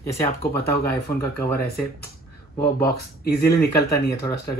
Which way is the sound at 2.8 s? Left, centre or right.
Left.